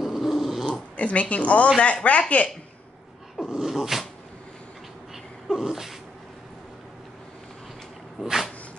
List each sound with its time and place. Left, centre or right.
0.0 s dog: centre
0.7 s dog: left
1.3 s speech: left
3.3 s a sound: centre
5.1 s sneeze: centre
8.2 s a sound: centre